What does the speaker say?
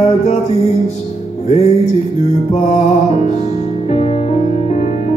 Dat is, weet ik nu pas.